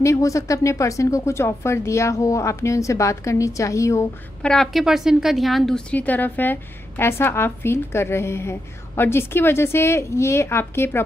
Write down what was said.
हो सकता है अपने पर्सन को कुछ ऑफर दिया हो, आपने उनसे बात करनी चाहिए हो, पर आपके पर्सन का ध्यान दूसरी तरफ है, ऐसा आप फील कर रहे हैं और जिसकी वजह से ये आपके।